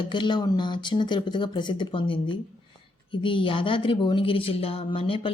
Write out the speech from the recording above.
దగ్గరలో ఉన్న చిన్న తిరుపతిగా ప్రసిద్ధి పొందింది. ఇది యాదాద్రి భువనగిరి జిల్లా మన్నేపల్లి.